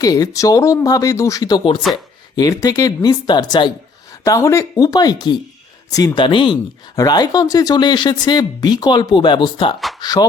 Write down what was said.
চরমভাবে দূষিত করছে। এর থেকে নিস্তার চাই। তাহলে উপায় কি? চিন্তা নেই, রায়গঞ্জে চলে এসেছে বিকল্প ব্যবস্থা। সব।